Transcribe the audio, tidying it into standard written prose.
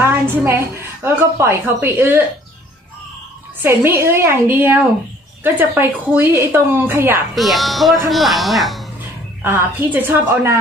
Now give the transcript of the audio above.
บ้านใช่ไหมแล้วก็ปล่อยเขาไปอื้อ เสร็จไม่อื้ออย่างเดียว ก็จะไปคุยไอ้ตรงขยะเปียก เพราะว่าข้างหลังอ่ะ พี่จะชอบเอาน้ำ